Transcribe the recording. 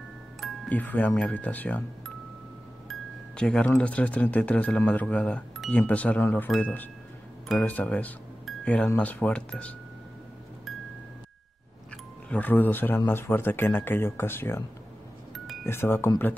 Y fui a mi habitación. Llegaron las 3:33 de la madrugada y empezaron los ruidos, pero esta vez eran más fuertes. Los ruidos eran más fuertes que en aquella ocasión. Estaba completamente